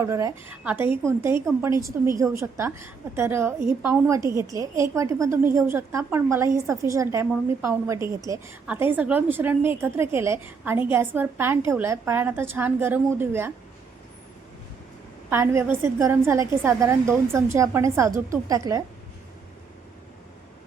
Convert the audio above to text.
Powder आहे. आता ही कोणत्याही कंपनीची तुम्ही घेऊ शकता. तर ही पाऊण वाटी घेतली आहे. एक वाटी पण तुम्ही घेऊ शकता, पण मला ही सफिशियंट आहे म्हणून मी पाऊण वाटी घेतली. आता हे सगळं मिश्रण मी एकत्र केलं आहे आणि गॅसवर पॅन ठेवला आहे. पॅन आता छान गरम होऊ देऊया. पॅन व्यवस्थित गरम झाला की साधारण 2 चमचे आपण हे साजूक तूप टाकलं आहे.